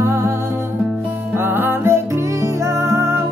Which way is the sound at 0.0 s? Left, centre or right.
Right.